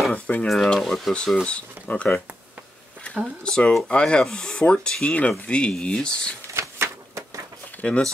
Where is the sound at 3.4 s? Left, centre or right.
Centre.